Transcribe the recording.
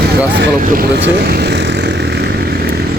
গাছপালা উপড়ে পড়েছে।